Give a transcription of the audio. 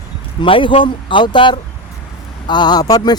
My home Avatar apartments.